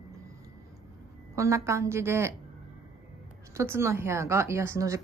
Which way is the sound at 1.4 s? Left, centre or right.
Centre.